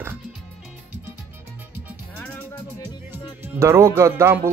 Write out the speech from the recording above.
Дорога от Дамбула.